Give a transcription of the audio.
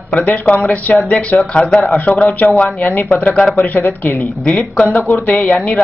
प्रदेश काँग्रेसचे अध्यक्ष खासदार अशोकराव चव्हाण यांनी पत्रकार परिषदेत केली. दिलीप कंदकुर्ते यांनी.